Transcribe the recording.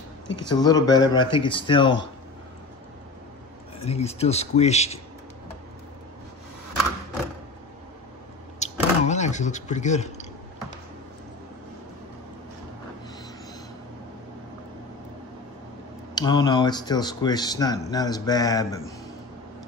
I think it's a little better, but I think it's still squished. Oh, that actually looks pretty good. Oh no, it's still squished. It's not as bad, but.